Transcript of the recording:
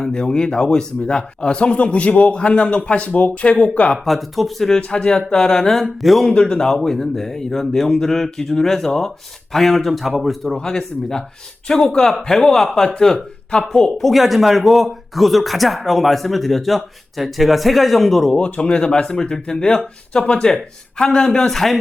내용이 나오고 있습니다. 성수동 95억, 한남동 85억 최고가 아파트 톱3를 차지했다라는 내용들도 나오고 있는데 이런 내용들을 기준으로 해서 방향을 좀 잡아볼 수 있도록 하겠습니다. 최고가 100억 아파트 top4 포기하지 말고 그곳으로 가자라고 말씀을 드렸죠. 제가 세 가지 정도로 정리해서 말씀을 드릴 텐데요. 첫 번째, 한강변 4인